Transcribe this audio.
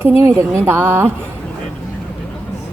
큰 힘이 됩니다.